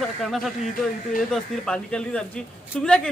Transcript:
करण्यासाठी इथं येत असतील, पालिकेने त्यांची सुविधा केली.